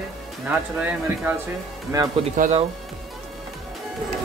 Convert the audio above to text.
नाच रहे हैं मेरे ख्याल से, मैं आपको दिखाता हूँ।